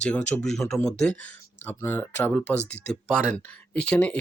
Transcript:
যে কোনো 24 ঘন্টার মধ্যে আপনার ট্রাভেল পাস দিতে পারেন। এখানে।